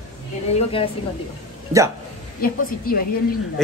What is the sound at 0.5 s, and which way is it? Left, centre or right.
Speech, centre.